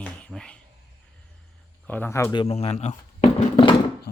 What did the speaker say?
เห็นไหม ก็ต้องเข้าเดิมโรงงานเอา